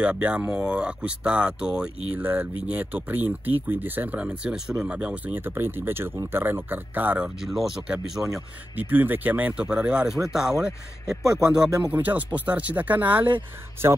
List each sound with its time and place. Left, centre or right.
0.0 s speech: centre
2.1 s speech: right
7.3 s speech: centre
8.7 s speech: right
9.6 s speech: centre
11.8 s speech: right